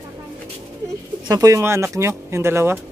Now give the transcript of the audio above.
Saan po yung mga anak nyo? Yung dalawa?